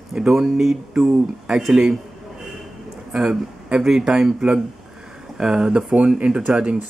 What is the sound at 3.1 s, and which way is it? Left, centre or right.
Speech, centre.